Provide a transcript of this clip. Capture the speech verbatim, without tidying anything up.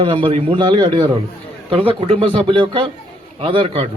Number, ఈ మూడు నాలుగు అడిగారు వాళ్ళు. తర్వాత కుటుంబ సభ్యుల యొక్క ఆధార్ కార్డు.